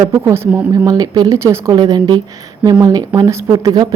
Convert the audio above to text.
డబ్బు కోసమో మిమ్మల్ని పెళ్లి చేసుకోలేదండి. మిమ్మల్ని మనస్ఫూర్తిగా.